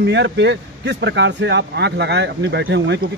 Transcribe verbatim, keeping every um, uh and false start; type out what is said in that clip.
Mayor पे किस प्रकार से आप आंख लगाए अपनी बैठे हुए हैं, क्योंकि।